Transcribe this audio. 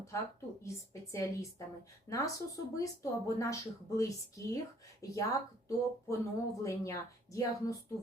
Контакту із спеціалістами, нас особисто або наших близьких, як то поновлення діагностування.